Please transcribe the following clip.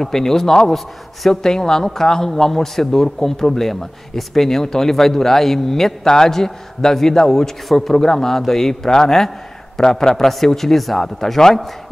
Pneus novos se eu tenho lá no carro um amortecedor com problema. Esse pneu, então, ele vai durar aí metade da vida útil que for programado aí para ser utilizado, tá joia?